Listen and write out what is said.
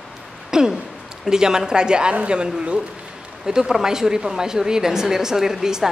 Di zaman kerajaan zaman dulu itu permaisuri-permaisuri dan selir-selir di istana.